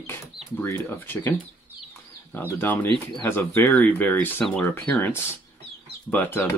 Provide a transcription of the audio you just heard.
Breed of chicken. The Dominique has a very, very similar appearance, but the